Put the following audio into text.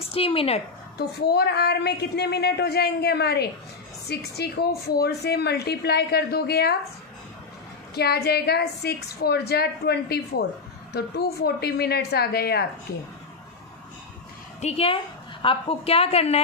60 minute. तो 4 our में कितने मिनट हो जाएंगे हमारे? 60 को 4 से मल्टीप्लाई कर दोगे आप, क्या आ जाएगा? 6 4 जा 24, तो 240 मिनट्स आ गए आपके। ठीक है, आपको क्या करना है?